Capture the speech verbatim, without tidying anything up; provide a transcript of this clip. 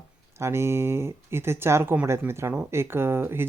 आणि इथे चार कोंबड्या आहेत मित्रांनो. एक ही.